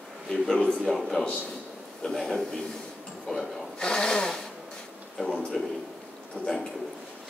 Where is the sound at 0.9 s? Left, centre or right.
Centre.